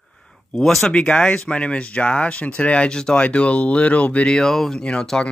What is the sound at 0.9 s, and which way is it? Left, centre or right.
Speech, left.